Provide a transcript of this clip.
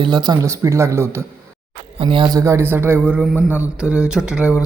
चांगलं स्पीड लागलं होतं. आणि आज गाडीचा ड्रायव्हर म्हणाल तर छोटा ड्रायव्हर.